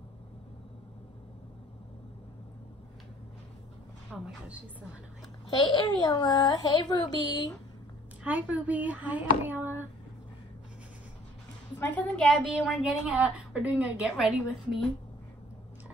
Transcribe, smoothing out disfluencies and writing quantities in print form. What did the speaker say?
Oh my gosh, she's so annoying. Hey Ariella. Hey Ruby. Hi Ruby. Hi Ariella. It's my cousin Gabby, and we're doing a get ready with me.